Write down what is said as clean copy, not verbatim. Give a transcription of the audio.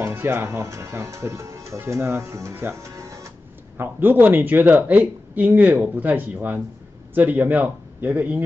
往下哈，往下这里，首先让它停一下。好，如果你觉得音乐我不太喜欢，这里有没有一个音乐？